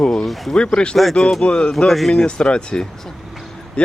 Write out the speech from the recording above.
Ви прийшли Дайте, до покажіть мені. Адміністрації.